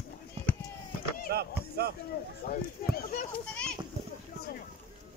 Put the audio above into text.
Сам, сам.